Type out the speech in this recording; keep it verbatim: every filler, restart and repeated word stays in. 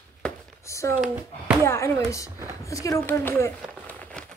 So, yeah, anyways, let's get open to it.